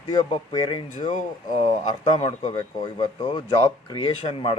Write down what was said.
ಪ್ರತಿಯೊಬ್ಬ ಪೇರೆಂಟ್ಸು ಅರ್ಥ ಮಾಡ್ಕೋಬೇಕು. ಇವತ್ತು ಜಾಬ್ ಕ್ರಿಯೇಷನ್.